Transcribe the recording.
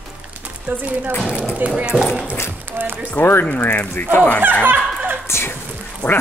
Those of you who know Dave Ramsey will understand. Gordon Ramsay, come on now. We're not.